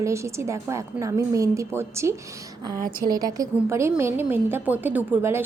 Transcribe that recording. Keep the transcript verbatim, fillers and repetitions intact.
এসেছি। দেখো এখন আমি মেহেন্দি পরছি, ছেলেটাকে ঘুম পাড়িয়ে। মেনলি মেহেন্দিটা পরতে দুপুরবেলায়।